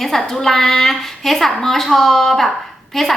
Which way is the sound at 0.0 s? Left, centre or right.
Centre.